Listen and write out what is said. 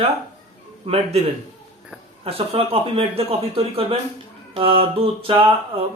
Mat দেবেন। আর সবসময় coffee মেট দিয়ে কফি তৈরি করবেন। দুধ চা।